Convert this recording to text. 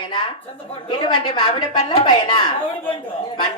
ఇటువంటి మామిడి పండ్ల పైన.